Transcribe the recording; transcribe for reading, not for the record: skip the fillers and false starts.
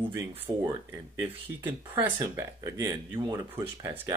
Moving forward. And if he can press him back, again, you want to push Pascal.